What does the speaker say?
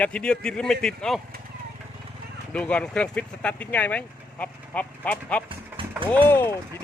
ทีเดียวติดหรือไม่ติด เอา ดูก่อนเครื่องฟิตสตาร์ทติดง่ายไหมพับพับพับพับโอ้ที